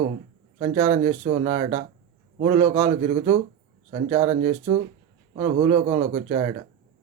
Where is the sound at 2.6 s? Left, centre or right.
Centre.